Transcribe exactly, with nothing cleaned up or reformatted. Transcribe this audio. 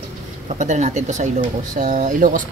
Papadala natin to sa Ilocos. Sa Ilocos.